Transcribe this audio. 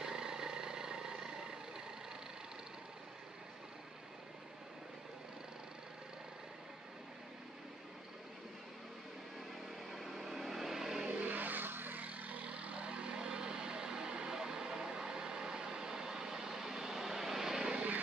(no speech)